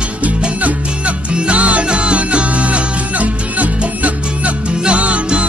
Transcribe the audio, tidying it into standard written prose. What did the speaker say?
No, no, no, no, no, no, no, no, no, no, no.